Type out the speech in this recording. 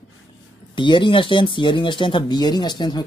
Tearing strength, shearing strength और bearing strength में।